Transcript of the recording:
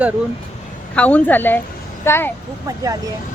करून खाऊन झालंय काय? खूप मजा आली आहे.